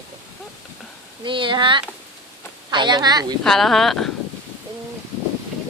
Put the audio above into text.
นี่นะฮะ ถ่ายยังฮะ ถ่ายแล้วฮะ เป็น